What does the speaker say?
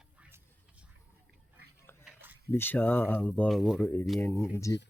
বিশাল বড় বড় এরিয়া নিয়ে যে।